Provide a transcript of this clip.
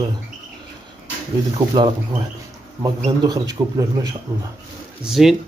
وليد الكوبلا رقم 1 ماك فاندو، خرج coupleur ما شاء الله زين.